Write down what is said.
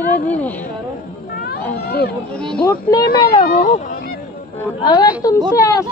धीरे धीरे ऐसे घुटने में रहो। अगर तुमसे।